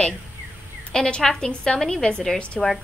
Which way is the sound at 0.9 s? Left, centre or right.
Centre.